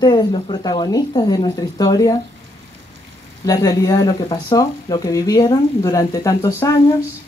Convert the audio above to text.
Ustedes, los protagonistas de nuestra historia, la realidad de lo que pasó, lo que vivieron durante tantos años.